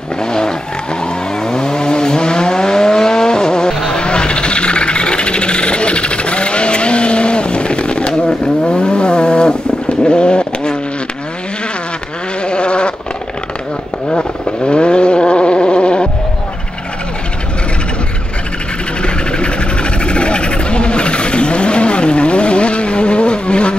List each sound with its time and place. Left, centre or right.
0.2 s vehicle: left
12.4 s sheep: left
14.7 s vehicle: left
19.0 s a sound: left